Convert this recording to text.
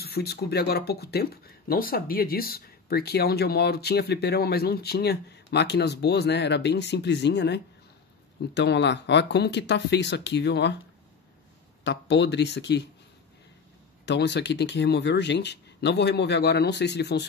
Fui descobrir agora há pouco tempo, não sabia disso, porque onde eu moro tinha fliperama, mas não tinha máquinas boas, né? Era bem simplesinha, né? Então, ó lá, ó como que tá feio isso aqui, viu? Ó, tá podre isso aqui. Então isso aqui tem que remover urgente. Não vou remover agora, não sei se ele funciona.